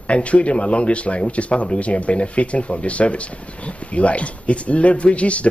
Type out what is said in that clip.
And trade them along this line, which is part of the reason you're benefiting from this service. You're right. It leverages the